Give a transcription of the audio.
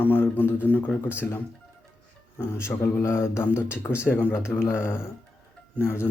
আমার বন্ধুর জন্য ক্রয় করছিলাম। সকালবেলা দাম দর ঠিক করছি, এখন রাত্রেবেলা নেওয়ার জন্য।